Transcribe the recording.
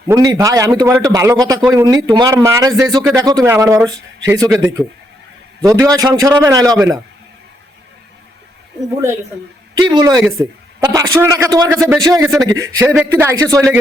মুন্নি ভাই, আমি তোমার একটু ভালো কথা কই মুন্নি, তোমার মারে যে চোখে দেখো তুমি আমার মানুষ সেই চোখে দেখো। যদি হয় সংসার হবে, নাহলে হবে না। ভুল হয়ে গেছে আমার। কি ভুল হয়ে গেছে? তা 500 টাকা তোমার কাছে বেশি হয়ে গেছে নাকি? সেই ব্যক্তিটা আইসে চলে গেছে।